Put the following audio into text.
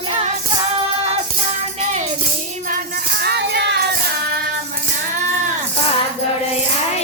કૃષ્ણને વિમાન આવ્યા રામના. કાગળ.